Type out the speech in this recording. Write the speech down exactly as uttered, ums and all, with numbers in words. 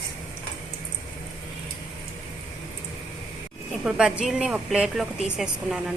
ఇప్పుడు బజ్జీల్ని ఒక ప్లేట్లోకి తీసేసుకున్నానండి.